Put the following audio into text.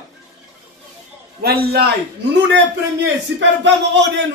Wallahi, ninnu de ye premier super ba mɔgɔw de ye.